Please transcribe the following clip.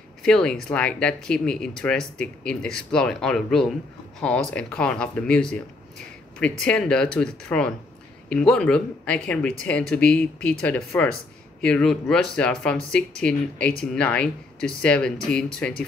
Feelings like that keep me interested in exploring all the rooms, halls, and corners of the museum. Pretender to the throne. In one room, I can pretend to be Peter I. He ruled Russia from 1689 to 1724.